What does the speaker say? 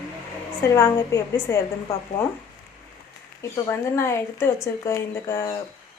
சரி வாங்க, இப்போ எப்படி செய்கிறதுன்னு பார்ப்போம். இப்போ வந்து நான் எடுத்து வச்சுருக்க இந்த.